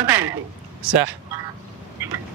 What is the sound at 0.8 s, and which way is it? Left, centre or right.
Speech, right.